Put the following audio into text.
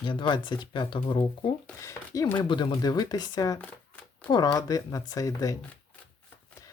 2025 року. І ми будемо дивитися поради на цей день.